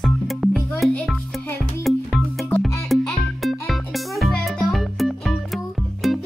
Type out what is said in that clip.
Because it's heavy, because and it will fall down into.